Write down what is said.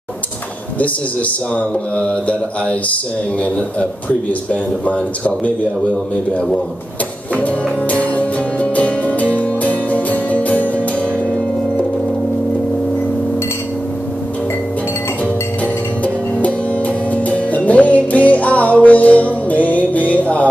This is a song that I sang in a previous band of mine. It's called Maybe I Will, Maybe I Won't. Maybe I will, maybe I